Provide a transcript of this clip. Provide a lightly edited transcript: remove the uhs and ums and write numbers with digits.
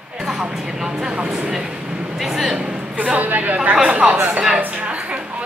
这个好甜哦，这个好吃哎，这是觉得那个会很好吃哎。